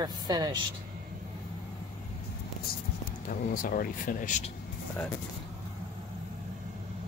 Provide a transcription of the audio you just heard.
Finished. That one was already finished, but.